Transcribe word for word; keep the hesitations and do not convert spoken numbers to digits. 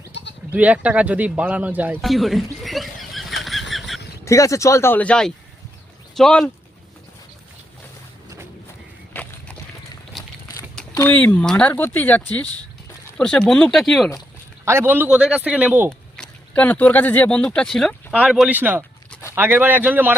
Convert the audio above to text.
দুই এক টাকা যদি বাড়ানো যায়। ঠিক আছে, চল তাহলে যাই। চল। তুই মার্ডার করতেই যাচ্ছিস, তোর সে বন্দুকটা কি হলো? আরে বন্দুক ওদের কাছ থেকে নেবো। কেন, তোর কাছে যে বন্দুকটা ছিল? আর বলিস না, আগের বার একজনকে মারা।